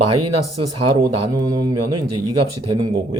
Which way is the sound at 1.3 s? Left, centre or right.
Centre.